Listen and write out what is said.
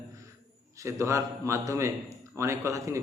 সে দোহার মাধ্যমে অনেক কথা তিনি।